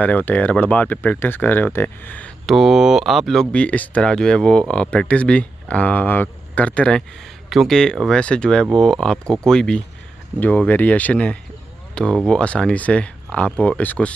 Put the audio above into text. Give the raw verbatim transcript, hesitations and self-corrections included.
रहे होते हैं, रबड़ बाल पे प्रैक्टिस कर रहे होते हैं। तो आप लोग भी इस तरह जो है वो प्रैक्टिस भी आ, करते रहें, क्योंकि वैसे जो है वो आपको कोई भी जो वेरिएशन है तो वो आसानी से आप इसको।